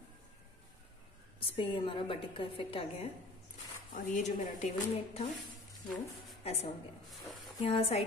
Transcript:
इस पर ये हमारा बाटिक का इफेक्ट आ गया है। और ये जो मेरा टेबल मैट था वो ऐसा हो गया। यहाँ साइड।